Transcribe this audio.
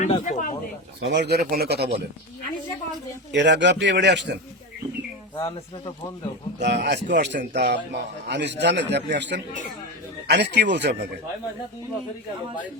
6 মাস ধরে ফোনে কথা বলেন। এর আগে আপনি এবারে আসতেন, তা আজকেও আসছেন। তা আনিস জানেন যে আপনি আসছেন? আনিস কি বলছে আপনাকে?